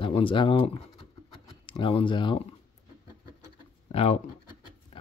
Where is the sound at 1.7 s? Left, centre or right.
Left.